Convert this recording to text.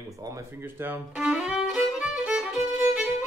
With all my fingers down.